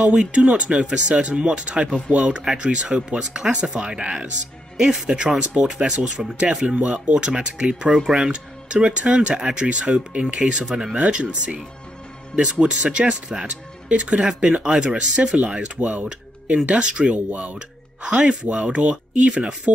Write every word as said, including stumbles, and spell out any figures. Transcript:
We do not know for certain what type of world Adri's Hope was classified as. If the transport vessels from Devlin were automatically programmed to return to Adri's Hope in case of an emergency, this would suggest that it could have been either a civilized world, industrial world, hive world, or even a